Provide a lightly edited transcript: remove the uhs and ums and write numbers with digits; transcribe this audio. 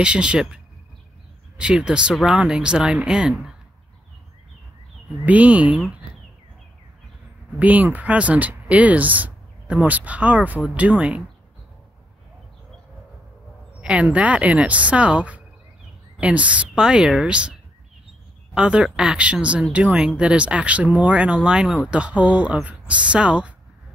Relationship to the surroundings that I'm in. Being present is the most powerful doing. And that in itself inspires other actions and doing that is actually more in alignment with the whole of self.